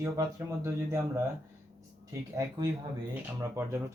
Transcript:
দ্বিতীয় পাত্রের মধ্যে যদি আমরা ঠিক একইভাবে আমরা পর্যালোচনা।